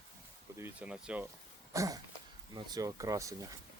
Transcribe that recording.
Подивіться на цього красеня.